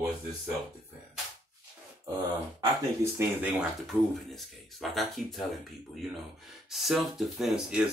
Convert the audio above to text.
Was this self-defense? I think it's things they're going to have to prove in this case. Like I keep telling people, you know, self-defense is